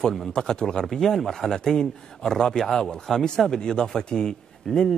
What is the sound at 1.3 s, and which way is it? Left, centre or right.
A man's voice, centre.